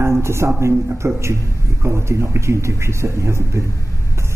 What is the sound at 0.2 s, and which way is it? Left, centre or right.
A man's voice, right.